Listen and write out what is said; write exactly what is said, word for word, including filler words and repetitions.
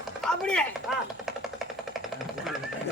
அப்படியே. ஆ.